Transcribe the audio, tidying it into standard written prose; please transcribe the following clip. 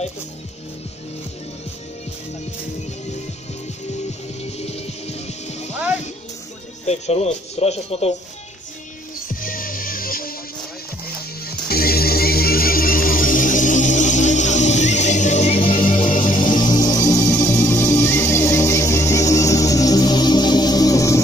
Taip, Šarūnas pasiruošęs, matau.